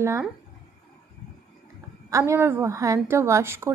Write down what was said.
আমি আমার হ্যান্ডটা ওয়াশ করে।